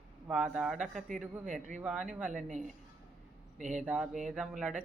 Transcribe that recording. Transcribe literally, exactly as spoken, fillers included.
వాదాడక తిరుగు వెర్రివాని వలెనే. భేదాభేదములడ.